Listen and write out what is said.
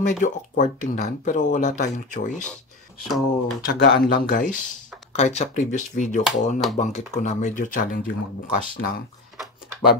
Medyo awkward tingnan pero wala tayong choice. So, tiyagaan lang guys. Kahit sa previous video ko, nabanggit ko na medyo challenging magbukas ng